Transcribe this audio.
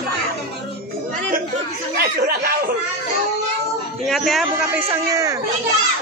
Ingat ya, buka pisangnya.